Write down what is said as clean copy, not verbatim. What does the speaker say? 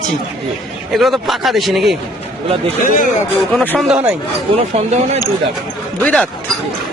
এগুলো তো পাকা দেশি নাকি? এগুলো দেশি গরু। কোনো সন্দেহ নাই? কোনো সন্দেহ নাই, দুই দাঁত। দুই দাঁত।